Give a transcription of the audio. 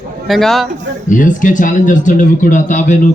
ಹೆಂಗ? SK Challengers ತಂಡವು ಕೂಡ ತಾವೇನು.